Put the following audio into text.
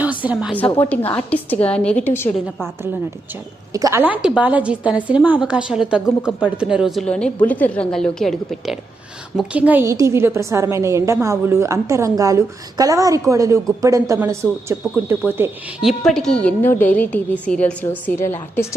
సినిమాల్లో supporting artist గా negative shade ఉన్న పాత్రలో నటించారు. ఇక అలాంటి బాలాజీ తన సినిమా అవకాశాలు తగ్గుముఖం పడుతున్న రోజుల్లోనే బుల్లితెర రంగంలోకి అడుగుపెట్టాడు. ముఖ్యంగా ఈటీవీలో ప్రసారమైన ఎండమావులు, అంతరంగాలు, కలవారి కోడలు, గుప్పెడంత మనసు చెప్పుకుంటూ పోతే ఇప్పటికీ ఎన్నో డైలీ టీవీ సీరియల్స్లో సీరియల్ ఆర్టిస్ట్.